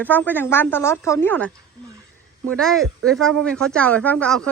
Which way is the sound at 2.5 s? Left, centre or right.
Centre.